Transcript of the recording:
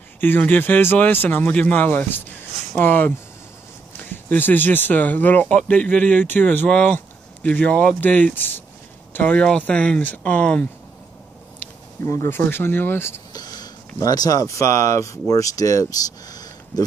He's gonna give his list and I'm gonna give my list. This is just a little update video too as well. Give y'all updates, tell y'all things. You wanna go first on your list? My top 5 worst dips. The